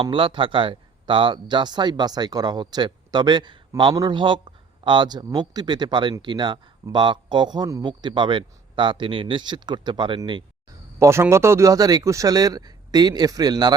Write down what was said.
মামলা থাকায় তা যাচাই বাছাই করা হচ্ছে। তবে মামুনুল হক আজ মুক্তি পেতে পারেন কিনা বা কখন মুক্তি পাবেন তা তিনি নিশ্চিত করতে পারেননি। প্রসঙ্গত 2021 সালের 3 এপ্রিল।